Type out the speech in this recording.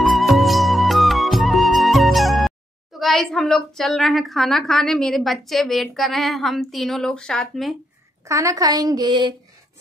तो गाइस हम लोग चल रहे हैं खाना खाने, मेरे बच्चे वेट कर रहे हैं, हम तीनों लोग साथ में खाना खाएंगे।